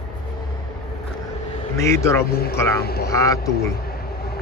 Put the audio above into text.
4 darab munkalámpa hátul.